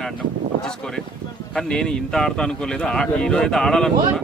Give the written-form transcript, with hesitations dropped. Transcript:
ఆడినాం, మంచి స్కోరే. కానీ నేను ఇంత ఆడతా అనుకోలేదు. ఈరోజు అయితే ఆడాలనుకున్నా.